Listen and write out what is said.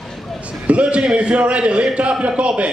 Blue team, if you're ready, lift up your Kolbe.